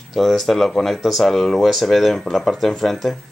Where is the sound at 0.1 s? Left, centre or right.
Centre.